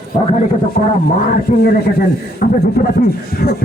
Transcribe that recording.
ওখানে কিন্তু কড়া মার্কিং এ রেখেছেন। আমরা দেখতে পাচ্ছি।